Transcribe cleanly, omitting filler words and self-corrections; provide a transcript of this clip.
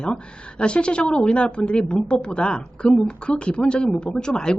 실질적으로 우리나라 분들이 문법보다 그 기본적인 문법은 좀 알고